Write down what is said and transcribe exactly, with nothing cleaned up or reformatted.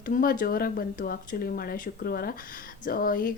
ತುಂಬ ಜೋರಾಗಿ ಬಂತು ಆ್ಯಕ್ಚುಲಿ ಮಳೆ ಶುಕ್ರವಾರ. ಸೊ ಈಗ.